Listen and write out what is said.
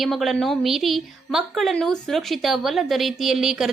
ನಿಯಮಗಳನ್ನು ಮೀರಿ ಮಕ್ಕಳನ್ನು ಸುರಕ್ಷಿತವಲ್ಲದ ರೀತಿಯಲ್ಲಿ.